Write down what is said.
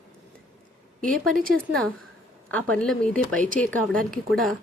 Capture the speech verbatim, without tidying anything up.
ఏ పని చేసినా ఆ పనిలో మీదే పై చేయి కావడానికి కూడా.